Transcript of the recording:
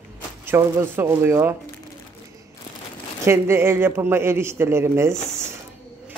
Çorbası oluyor. Kendi el yapımı eriştelerimiz.